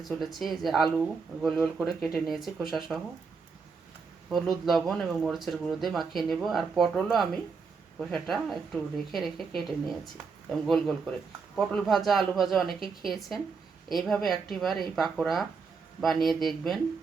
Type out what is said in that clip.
চলেছি। এই যে আলু গোল গোল করে কেটে নিয়েছি খোসাসহ, হলুদ, লবণ এবং মরিচের গুঁড়ো দিয়ে মাখিয়ে নেব। আর পটলও আমি খোসাটা একটু রেখে রেখে কেটে নিয়েছি এবং গোল গোল করে। পটল ভাজা, আলু ভাজা অনেকেই খেয়েছেন, এইভাবে একটিবার এই পাকোড়া বানিয়ে দেখবেন।